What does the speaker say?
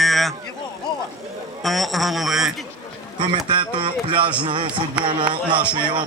У голови комітету пляжного футболу нашої.